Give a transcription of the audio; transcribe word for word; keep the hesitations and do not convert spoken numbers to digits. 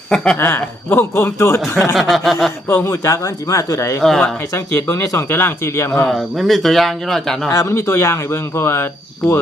อ่าวงกลมตัว บ่ฮู้จักว่ามันสิมาตัวใดเพราะว่าให้สังเกตเบิ่งในช่องตารางสี่เหลี่ยม เอ เฮา อไม่มีตัวอย่างอยู่เนาะอาจารย์เนาะ อ่ามันมีตัวอย่างให้เบิ่งเพราะว่าปู่